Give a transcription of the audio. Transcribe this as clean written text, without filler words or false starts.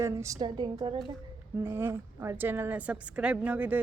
Starting કરે દે ને અમારી ચેનલને સબસ્ક્રાઈબ ન કીધું.